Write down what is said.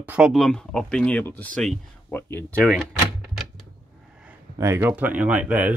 Problem of being able to see what you're doing. There you go, plenty of light there.